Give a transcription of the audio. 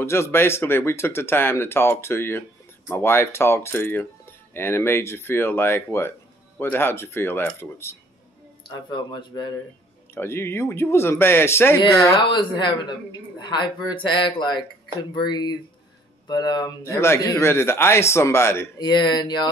Just basically, we took the time to talk to you. My wife talked to you, and it made you feel like what? How'd you feel afterwards? I felt much better. 'Cause you was in bad shape, girl. Yeah, I was having a hyper attack, like couldn't breathe. But you like you ready to ice somebody. Yeah, and y'all.